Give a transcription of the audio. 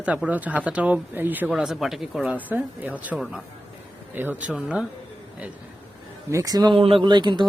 তারপরে হচ্ছে হাতাটাও ইসে করা আছে, বাটাকি করা আছে। এ হচ্ছে ওড়না, এ হচ্ছে ওড়না। এই যে ম্যাক্সিমাম ওড়নাগুলোই কিন্তু।